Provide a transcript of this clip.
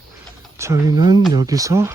저희는 여기서.